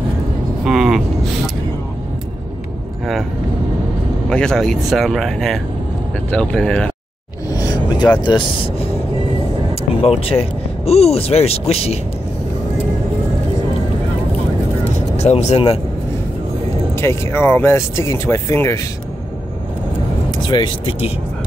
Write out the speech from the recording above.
I guess I'll eat some right now. Let's open it up. We got this mochi. Ooh, it's very squishy. Comes in the cake. Oh man, it's sticking to my fingers. It's very sticky.